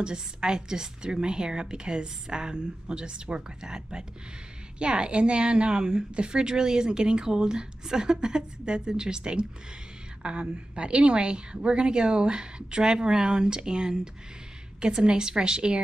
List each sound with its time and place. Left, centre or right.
0.0 s a woman's voice: centre